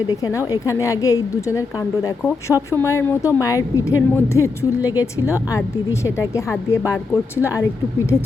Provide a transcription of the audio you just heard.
দেখে নাও। এখানে আগে এই দুজনের কাণ্ড দেখো। সব সময়ের মতো মায়ের পিঠের মধ্যে চুল লেগেছিল আর দিদি সেটাকে হাত দিয়ে বার করছিল আর একটু পিঠে।